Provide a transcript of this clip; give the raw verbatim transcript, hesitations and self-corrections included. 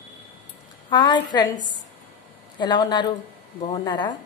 Hi friends, ఎలా ఉన్నారు? బాగున్నారా?